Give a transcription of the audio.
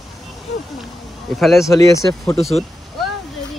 ইফালে চলি আছে ফটোশ্বুট।